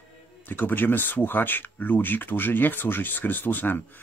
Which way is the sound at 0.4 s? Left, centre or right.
Left.